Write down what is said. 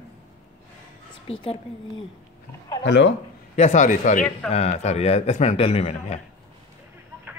Speaker पे नहीं है। Hello, yeah, sorry. Yes, sir. Sorry, yes madam, tell me madam. Yeah.